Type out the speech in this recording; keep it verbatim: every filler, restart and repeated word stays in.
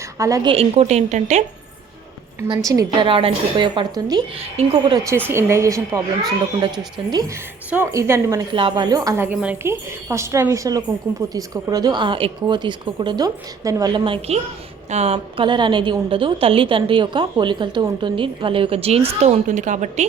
అలాగే ఇంకోటి ఏంటంటే మంచి నిద్ర రావడానికి ఉపయోగపడుతుంది. ఇంకొకటి వచ్చేసి ఇండైజెషన్ ప్రాబ్లమ్స్ ఉండకుండా చూస్తుంది. సో ఇదండి మనకి లాభాలు. అలాగే మనకి ఫస్ట్ ట్రైమిస్టర్లో కుంకుమ పువ్వు తీసుకోకూడదు, ఎక్కువ తీసుకోకూడదు. దానివల్ల మనకి కలర్ అనేది ఉండదు. తల్లి తండ్రి యొక్క పోలికలతో ఉంటుంది, వాళ్ళ యొక్క జీన్స్తో ఉంటుంది కాబట్టి.